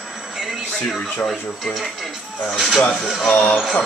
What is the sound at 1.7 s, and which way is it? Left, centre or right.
Speech, centre.